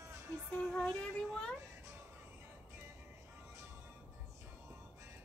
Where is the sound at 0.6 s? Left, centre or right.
Centre.